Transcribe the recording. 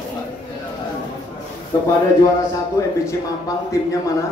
Kepada juara 1 MBC Mampang, timnya mana?